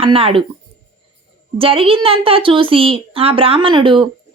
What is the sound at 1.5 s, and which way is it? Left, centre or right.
A woman's voice, right.